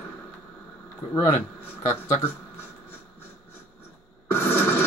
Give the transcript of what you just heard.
Quit running, cocksucker.